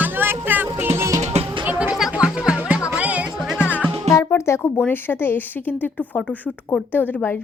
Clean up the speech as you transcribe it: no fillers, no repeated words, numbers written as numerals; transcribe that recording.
ভালো একটা ফিলিং, কিন্তু বিশাল কষ্ট হয়। ওরে বাবা রে, সরে দাঁড়া। তারপর দেখো বোনের সাথে এসছি কিন্তু একটু ফটোশ্যুট করতে ওদের বাড়ির।